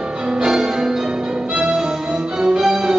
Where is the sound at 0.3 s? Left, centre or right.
Centre.